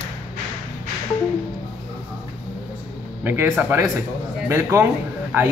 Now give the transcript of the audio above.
Ven que desaparece. Ve el con, ahí.